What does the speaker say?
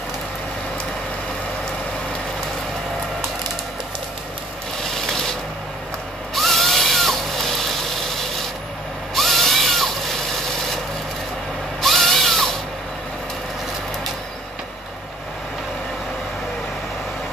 (no speech)